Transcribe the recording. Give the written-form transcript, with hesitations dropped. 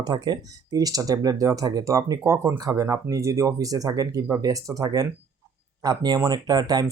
থাকে, 30টা ট্যাবলেট দেওয়া থাকে। তো আপনি কখন খাবেন? আপনি যদি অফিসে থাকেন কিংবা ব্যস্ত থাকেন, আপনি এমন একটা টাইম।